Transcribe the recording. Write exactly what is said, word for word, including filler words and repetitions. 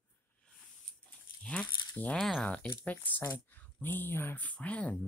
Yeah, yeah, it looks like we are friends.